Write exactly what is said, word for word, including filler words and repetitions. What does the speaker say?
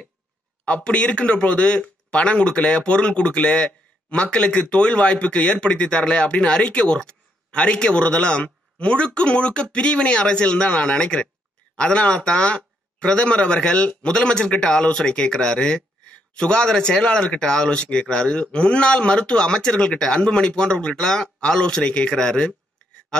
அப்படி இருக்கின்ற போது பணம் கொடுக்கல, பொருள் கொடுக்கல, மக்களுக்கு தொழில் வாய்ப்புக்கு ஏற்படுத்தி தரல அப்படின்னு அறிக்கை ஒரு அறிக்கை விடுறதெல்லாம் முழுக்க முழுக்க பிரிவினை அரசியல் தான் நான் நினைக்கிறேன். அதனால தான் பிரதமர் அவர்கள் முதலமைச்சர்கிட்ட ஆலோசனை கேட்கிறாரு, சுகாதார செயலாளர்கிட்ட ஆலோசனை கேட்கிறாரு, முன்னாள் மருத்துவ அமைச்சர்கள் கிட்ட அன்புமணி போன்றவர்கள்கிட்ட ஆலோசனை கேட்கிறாரு.